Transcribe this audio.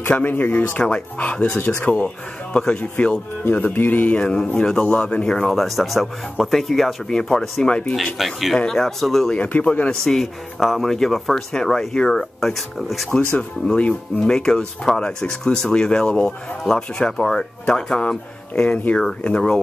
Come in here, you're just kind of like, oh, this is just cool, because you feel, you know, the beauty and, you know, the love in here and all that stuff. So, well, thank you guys for being part of See My Beach. Hey, thank you. And absolutely. And people are going to see, I'm going to give a first hint right here, exclusively Mako's products, exclusively available, lobstertrapart.com, and here in the real world.